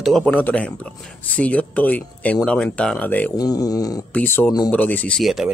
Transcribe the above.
Te voy a poner otro ejemplo. Si yo estoy en una ventana de un piso número 17,